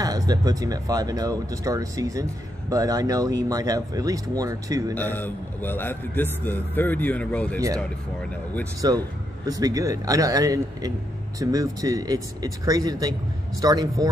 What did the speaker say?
That puts him at 5-0 to start a season, but I know he might have at least one or two in there. Well, I think this is the third year in a row they've started 4-0, which so this will be good. I know, and to move to it's crazy to think starting 4.